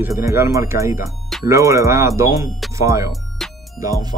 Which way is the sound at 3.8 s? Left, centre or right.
Centre.